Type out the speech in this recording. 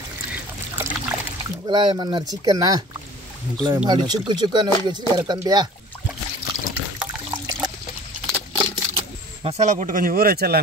முகலாய மன்னர் சிக்கன்னா அப்படி சுக்கு சுக்கா நொறுக்கி வச்சிருக்காரு தம்பியா. மசாலா போட்டு கொஞ்சம் ஊற வச்சிடலாம்.